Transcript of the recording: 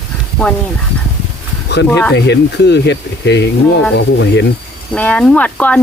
งวดนี้ล่ะ เพิ่นเฮ็ดให้เห็นคือเฮ็ดให้งัวออกผู้เห็น แม่นงวดก่อน